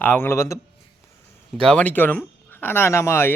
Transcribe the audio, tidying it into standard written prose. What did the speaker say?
அவங்கள வந்து கவனிக்கணும். ஆனால் நம்ம.